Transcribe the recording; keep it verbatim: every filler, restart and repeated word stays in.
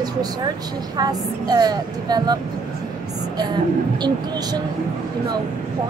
Research, she has uh, developed um, inclusion, you know,